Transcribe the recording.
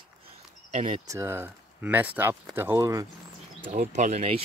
And it messed up the whole pollination.